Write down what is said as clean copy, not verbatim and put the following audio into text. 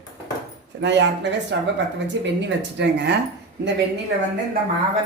நான் ஏற்கனவே ஸ்டவ்வை பற்ற வச்சு வெந்நி வச்சுட்டேங்க. இந்த வெந்நியில் வந்து இந்த மாவை